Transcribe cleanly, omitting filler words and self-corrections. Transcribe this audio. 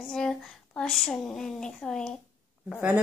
Washing in the green.